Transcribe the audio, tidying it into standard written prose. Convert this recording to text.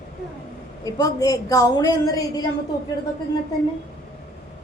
ഇപ്പൊ ഗൗൺ എന്ന രീതിയിൽ നമ്മൾ തൂക്കിയെടുത്തൊക്കെ ഇങ്ങനെ തന്നെ.